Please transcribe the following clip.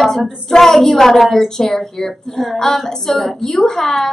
have to drag you out of your chair here. So you have.